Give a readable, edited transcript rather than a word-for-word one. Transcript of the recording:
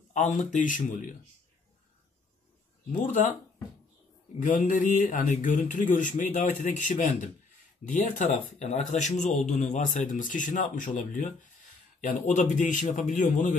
Anlık değişim oluyor. Burada gönderiyi, yani görüntülü görüşmeyi davet eden kişi bendim. Diğer taraf, yani arkadaşımız olduğunu varsaydığımız kişi ne yapmış olabiliyor? Yani o da bir değişim yapabiliyor mu? Onu.